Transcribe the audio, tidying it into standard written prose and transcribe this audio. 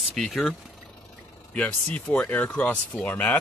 Speaker. You have C4 Aircross floor mats.